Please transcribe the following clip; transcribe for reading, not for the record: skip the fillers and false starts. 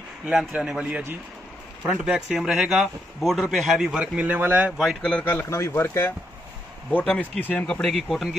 Length रहने वाली है जी। Front back same रहेगा, बॉर्डर पे हैवी वर्क मिलने वाला है, व्हाइट कलर का लखनवी वर्क है। बॉटम इसकी सेम कपड़े की कॉटन की।